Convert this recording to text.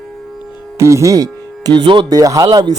ती ही की जो देहाला.